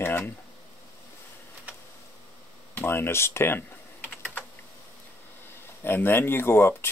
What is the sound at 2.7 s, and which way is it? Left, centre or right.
Speech, left.